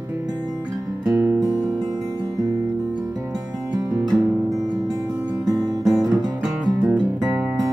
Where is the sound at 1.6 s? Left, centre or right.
Right.